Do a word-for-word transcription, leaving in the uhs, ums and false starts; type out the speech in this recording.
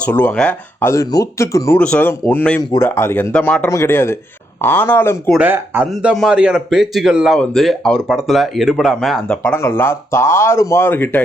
சொல்லுவாங்க. அது நூற்றுக்கு நூறு சதவீதம் உண்மையும் கூட, அது எந்த மாற்றமும் கிடையாது. ஆனாலும் கூட அந்த மாதிரியான பேச்சுக்கள்லாம் வந்து அவர் படத்தில் எடுபடாமல் அந்த படங்கள்லாம் தாறுமாறு ஹிட்.